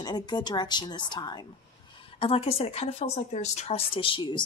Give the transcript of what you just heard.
In a good direction this time. And like I said, it kind of feels like there's trust issues.